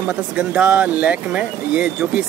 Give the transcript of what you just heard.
Matsyagandha lake में, ये जो कि